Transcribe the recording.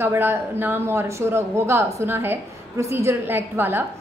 बड़ा नाम और शोर होगा सुना है, प्रोसीजरल एक्ट वाला।